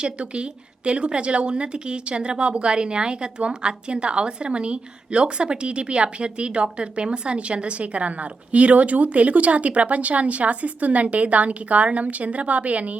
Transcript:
భవిష్యత్తుకి, తెలుగు ప్రజల ఉన్నతికి చంద్రబాబు గారి నాయకత్వం అత్యంత అవసరమని లోక్సభ టీడీపీ అభ్యర్థి డాక్టర్ పెమ్మసాని చంద్రశేఖర్ అన్నారు. ఈ రోజు తెలుగు జాతి ప్రపంచాన్ని శాసిస్తుందంటే దానికి కారణం చంద్రబాబే అని.